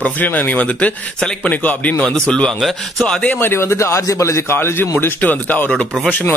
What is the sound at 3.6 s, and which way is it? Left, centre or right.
Speech, left.